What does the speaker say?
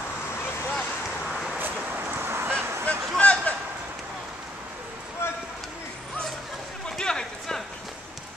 Побегайте, центр.